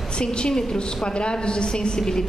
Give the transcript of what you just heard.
Centímetros quadrados de sensibilidade.